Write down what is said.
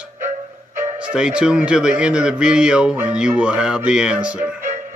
Stay tuned to the end of the video and you will have the answer.